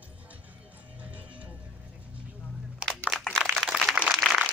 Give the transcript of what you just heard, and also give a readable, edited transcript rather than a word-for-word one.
Oh, perfekt.